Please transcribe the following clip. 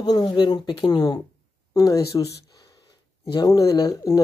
Podemos ver un pequeño, una de sus, ya una de